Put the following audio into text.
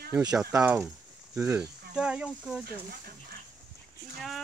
用小刀，是不是？对啊，用割的。